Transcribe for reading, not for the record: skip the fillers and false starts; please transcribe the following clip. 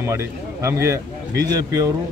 ಮಾಡಿ ನಮಗೆ BJPಯವರು.